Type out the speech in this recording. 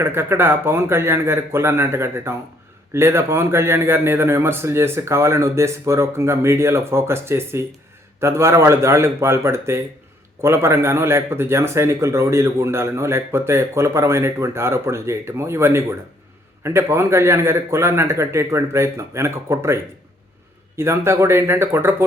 ఎక్కడికక్కడ పవన్ కళ్యాణ్ గారి కులాన్ని అంటగట్టడం, లేదా పవన్ కళ్యాణ్ గారిని ఏదైనా విమర్శలు చేసి కావాలని ఉద్దేశపూర్వకంగా మీడియాలో ఫోకస్ చేసి తద్వారా వాళ్ళు దాడులకు పాల్పడితే కులపరంగానో లేకపోతే జన సైనికులు రౌడీలు గుండాలనో లేకపోతే కులపరమైనటువంటి ఆరోపణలు చేయటమో ఇవన్నీ కూడా అంటే పవన్ కళ్యాణ్ గారి కులాన్ని అంటకట్టేటువంటి ప్రయత్నం వెనక కుట్ర ఇది. ఇదంతా కూడా ఏంటంటే కుట్రపూరిత.